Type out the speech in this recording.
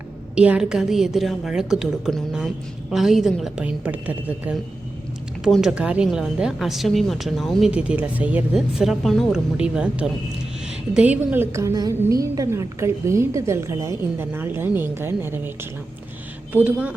யாருக்காவது எதிராக வழக்கு தொடுக்கணுன்னா ஆயுதங்களை பயன்படுத்துறதுக்கு போன்ற காரியங்களை வந்து அஷ்டமி மற்றும் நவமி திதியில் செய்கிறது சிறப்பான ஒரு முடிவை தரும். தெய்வங்களுக்கான நீண்ட நாட்கள் வேண்டுதல்களை இந்த நாளில் நீங்கள் நிறைவேற்றலாம். பொதுவாக.